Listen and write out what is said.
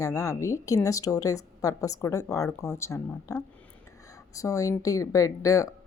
కదా, అవి కింద స్టోరేజ్ పర్పస్ కూడా వాడుకోవచ్చు అనమాట. సో ఇంటి బెడ్.